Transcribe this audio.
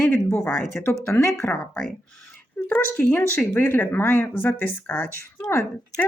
Відбувається, тобто не крапає. Трошки інший вигляд має затискач. Ну, а це